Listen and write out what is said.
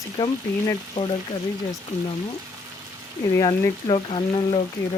Capsicum peanut powder curry చేసుకుందాము. ఇది అన్నిట్లోకి, అన్నంలోకి,